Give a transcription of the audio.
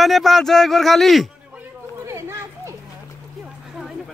Nepal, Jay Gorkhali.